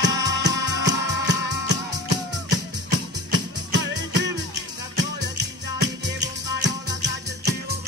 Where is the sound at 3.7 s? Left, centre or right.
Right.